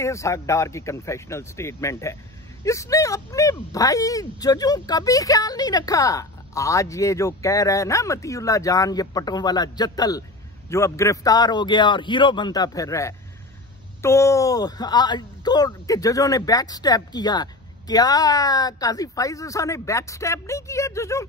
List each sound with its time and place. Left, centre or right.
0.0 s speech: centre